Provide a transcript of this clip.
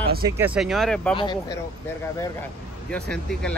Así que, señores, vamos a buscar. Pero, verga, verga. Yo sentí que la